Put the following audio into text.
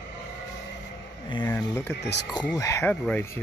And look at this cool hat right here.